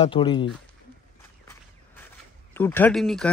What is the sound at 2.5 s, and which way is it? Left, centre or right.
Speech, centre.